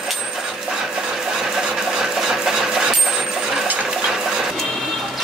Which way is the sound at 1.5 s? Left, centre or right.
Centre.